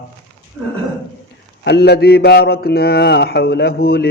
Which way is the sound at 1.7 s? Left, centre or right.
Left.